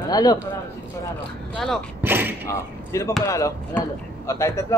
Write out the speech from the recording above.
Panalo. Panalo. Ah, sino pa panalo? Panalo. O, tayo tatlo.